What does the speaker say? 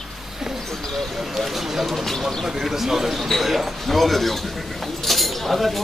Ne oluyor diyorum.